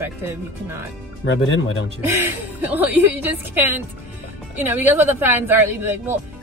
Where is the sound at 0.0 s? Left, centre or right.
Centre.